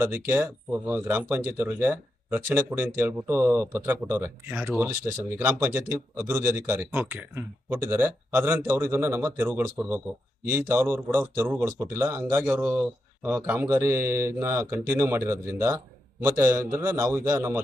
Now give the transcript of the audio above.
ಅದಕ್ಕೆ ಗ್ರಾಮ ಪಂಚಾಯತ್ ಅವರಿಗೆ ರಕ್ಷಣೆ ಕೊಡಿ ಅಂತ ಹೇಳ್ಬಿಟ್ಟು ಪತ್ರ ಕೊಟ್ಟವ್ರೆ. ಯಾರು? ಪೊಲೀಸ್ ಸ್ಟೇಷನ್ಗೆ ಗ್ರಾಮ ಪಂಚಾಯತಿ ಅಭಿವೃದ್ಧಿ ಅಧಿಕಾರಿ ಕೊಟ್ಟಿದ್ದಾರೆ. ಅದರಂತೆ ಅವರು ಇದನ್ನ ನಮ್ಮ ತೆರವುಗೊಳಿಸ್ಕೊಡ್ಬೇಕು. ಈ ತಾಲೂರು ಕೂಡ ಅವ್ರು ತೆರವುಗೊಳಿಸ್ಕೊಟ್ಟಿಲ್ಲ. ಹಂಗಾಗಿ ಅವರು ಕಾಮಗಾರಿನ ಕಂಟಿನ್ಯೂ ಮಾಡಿರೋದ್ರಿಂದ ಮತ್ತೆ ಅಂದ್ರೆ ನಾವು ಈಗ ನಮ್ಮ.